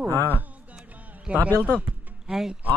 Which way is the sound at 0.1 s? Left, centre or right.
Left.